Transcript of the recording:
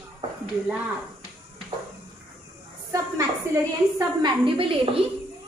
Submaxillary and submandibulary.